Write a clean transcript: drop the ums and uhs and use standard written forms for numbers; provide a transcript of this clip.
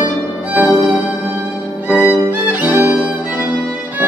(no speech)